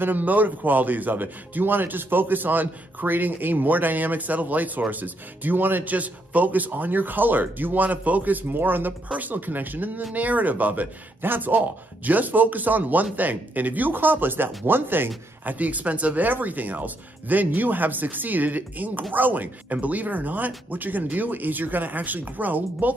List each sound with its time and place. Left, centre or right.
0.0 s a man's voice: right